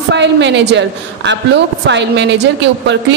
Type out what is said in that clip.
File manager. आप लोग file manager के ऊपर क्लिक।